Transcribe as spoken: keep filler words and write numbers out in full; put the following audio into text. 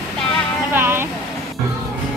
拜拜。